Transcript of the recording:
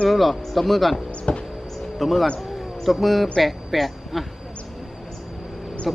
รู้หรอตบมือก่อน ตบมือก่อน ตบมือแปะแปะอ่ะ ตบ